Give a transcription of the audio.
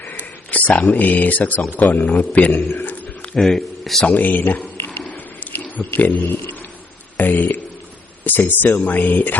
3A สักสองก้อนมาเปลี่ยน 2A นะ มาเปลี่ยน ไอ เซ็นเซอร์ใหม่